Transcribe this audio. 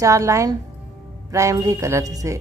4 line primary colour से।